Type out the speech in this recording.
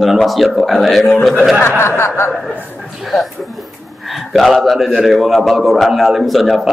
Dengan wasiat kok eleke ngono. Alasane jare wong hafal Quran ngalim iso.